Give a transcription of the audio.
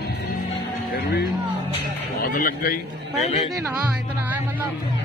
फिर भी बहुत लग गई पहले दिन। हाँ इतना है मतलब।